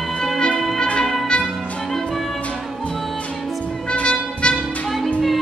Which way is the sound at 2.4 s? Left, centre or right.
Left.